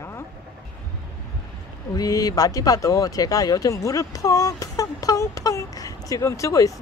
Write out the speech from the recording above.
우리 마디바도 제가 요즘 물을 펑펑펑펑 지금 주고 있습니다.